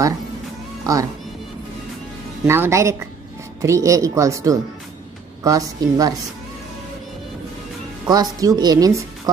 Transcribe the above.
Or now direct 3a equals to cos inverse cos cube a means.